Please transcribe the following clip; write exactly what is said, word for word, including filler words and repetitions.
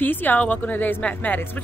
Peace, y'all. Welcome to today's mathematics. What